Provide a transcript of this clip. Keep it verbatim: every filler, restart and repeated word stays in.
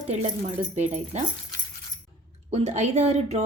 ತೆಳ್ಳಗೆ ಮಾಡೋದು ಬೇಡ ಇದನ್ನ. ಒಂದು ಐದಾರು ಡ್ರಾಪ್.